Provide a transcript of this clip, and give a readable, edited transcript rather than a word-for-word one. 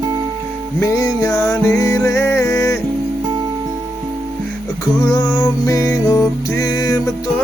မင်းညာနေလေအခုတော့မင်းကိုပြေမသွ